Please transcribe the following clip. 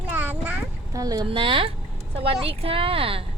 ตาเหลิมนะ สวัสดีค่ะ